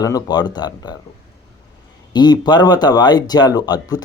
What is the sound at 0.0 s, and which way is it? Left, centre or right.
Speech, centre.